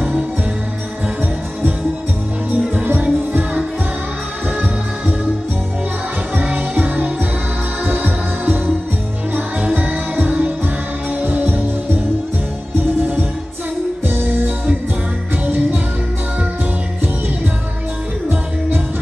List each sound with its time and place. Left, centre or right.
2.5 s music: right
6.3 s music: right
9.8 s music: right
14.0 s music: right
15.4 s music: right